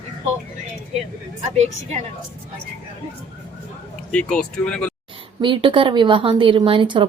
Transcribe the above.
ഇപ്പോൾ എനിക്ക് അപേക്ഷിക്കാനുള്ളത്. ഈ കോസ്റ്റ്യൂമിനെ വീട്ടുകാർ വിവാഹം തീരുമാനിച്ചുറപ്പിച്ച.